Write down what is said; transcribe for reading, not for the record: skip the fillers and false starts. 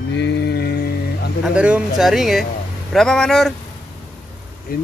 Ini Anthurium jari nggih. Berapa, Pak Nur? Ini.